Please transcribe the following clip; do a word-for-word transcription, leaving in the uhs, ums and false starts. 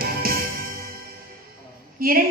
இரண்டு.